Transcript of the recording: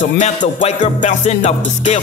Samantha, white girl bouncing off the scale.